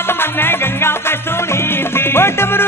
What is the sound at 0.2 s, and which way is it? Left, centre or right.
Music, left.